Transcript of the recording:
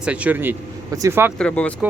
Чорніть. Оці фактори обов'язково.